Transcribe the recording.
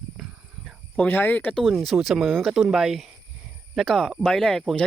ผมใช้กระตุ้นสูตรเสมอกระตุ้นใบ แล้วก็ใบแรกผมใช้